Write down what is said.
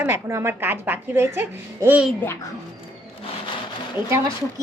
এখনো আমার কাজ বাকি রয়েছে। এই দেখো, এটা আমার শুকিয়ে।